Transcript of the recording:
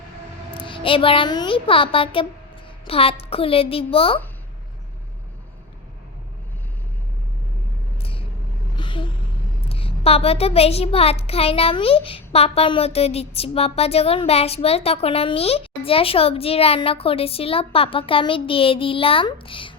এবার আমি পাপাকে ভাত খুলে দিব। পাপা তো বেশি ভাত খায় না, আমি পাপার মতো দিচ্ছি। পাপা যখন ব্যাস বলে তখন আমি যা সবজি রান্না করেছিল পাপাকে আমি দিয়ে দিলাম।